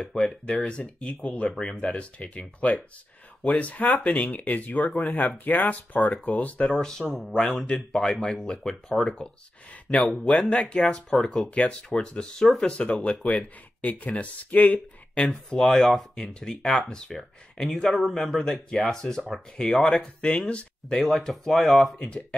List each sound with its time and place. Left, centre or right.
0.0 s speech: centre
6.7 s speech: centre
10.8 s speech: centre
11.5 s speech: centre
15.2 s speech: centre
21.0 s speech: centre
21.9 s speech: centre